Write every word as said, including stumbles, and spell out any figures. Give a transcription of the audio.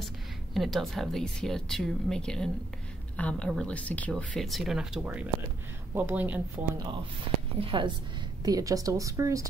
And it does have these here to make it an, um, a really secure fit, so you don't have to worry about it wobbling and falling off. It has the adjustable screws.